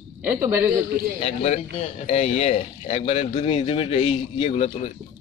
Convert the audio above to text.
এই তো বেড়ে যেতে। একবারে এই ইয়ে একবারে 2 মিনিট 2 মিনিট এই ইয়েগুলো তুলে।